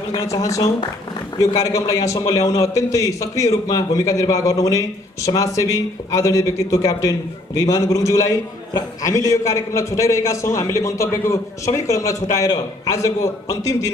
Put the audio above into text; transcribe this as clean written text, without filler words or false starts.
गर्न चाहन्छौँ। यो कार्यक्रमलाई यहाँसम्म ल्याउन अत्यन्तै सक्रिय रूपमा भूमिका निर्वाह गर्नुहुने समाजसेवी आदरणीय व्यक्तित्व क्याप्टेन रिमान गुरुङज्यूलाई र हामीले यो कार्यक्रमलाई छुटाइरहेका छौँ। हामीले मन्तव्यको सबै क्रमलाई छुटाएर आजको अन्तिम दिन।